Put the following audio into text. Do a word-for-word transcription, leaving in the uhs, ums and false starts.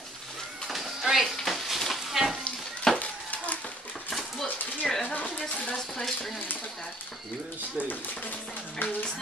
All right, Kathy. Well, here, I don't think that's the best place for him to put that. Are you listening?